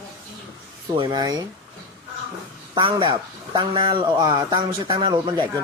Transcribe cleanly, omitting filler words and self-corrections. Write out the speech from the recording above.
สวยไหม ตั้งแบบตั้งหน้าตั้งไม่ใช่ตั้งหน้ารถมันใหญ่เกิน